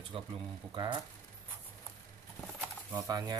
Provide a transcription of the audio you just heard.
Juga belum buka notanya.